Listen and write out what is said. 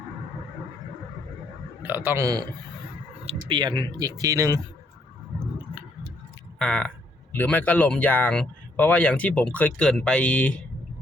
เดี๋ยวต้อง เปลี่ยนอีกทีนึง หรือไม่ก็ลมยาง เพราะว่าอย่างที่ผมเคยเกริ่นไป